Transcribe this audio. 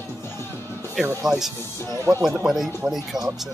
Irreplaceable. When he carks it.